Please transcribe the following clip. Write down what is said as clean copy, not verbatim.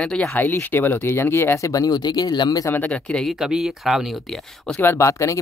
तो ये highly stable होती है, यानी कि ये ऐसे बनी होती है कि लंबे समय तक रखी रहेगी, कभी ये खराब नहीं होती है। उसके बाद बात करें कि